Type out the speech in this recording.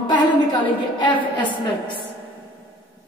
पहले निकालेंगे FS max.